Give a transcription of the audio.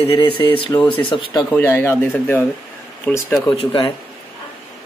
धीरे से स्लो से सब स्टक हो जाएगा। आप देख सकते हो अभी फुल स्टक हो चुका है।